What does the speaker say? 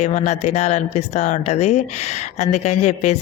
ఏమన్నా తినాలనిపిస్తూ ఉంటుంది. అందుకని చెప్పేసి.